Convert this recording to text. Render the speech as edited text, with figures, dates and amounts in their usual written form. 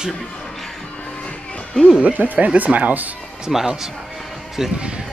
Ooh, look, that's fancy. This is my house. This is my house. See.